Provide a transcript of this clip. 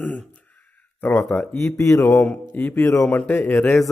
తర్వాత ఈపీరోమ్ అంటే.